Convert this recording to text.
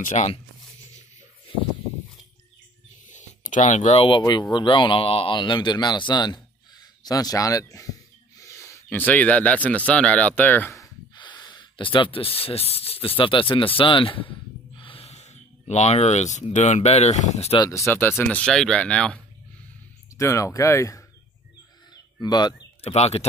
Sunshine. Trying to grow what we were growing on a limited amount of sunshine. You can see that that's in the sun right out there. The stuff that's in the sun longer is doing better. The stuff that's in the shade right now is doing okay. But if I could